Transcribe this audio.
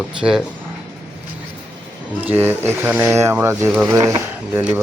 হচ্ছে যে এখানে আমরা যেভাবে ডেলিভারি।